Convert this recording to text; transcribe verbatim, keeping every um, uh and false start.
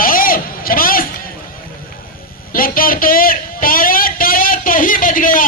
हो, शाबास. लक्कड तोड, टाळ्या टाळ्या, तोही बच गया.